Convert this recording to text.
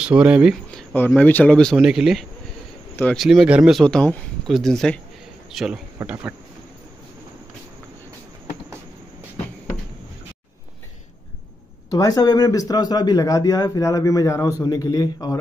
सो रहे हैं अभी और मैं भी चल रहा हूँ अभी सोने के लिए। तो एक्चुअली मैं घर में सोता हूँ कुछ दिन से। चलो फटाफट। तो भाई साहब, ये मैंने बिस्तरा उस्तरा भी लगा दिया है। फिलहाल अभी मैं जा रहा हूँ सोने के लिए। और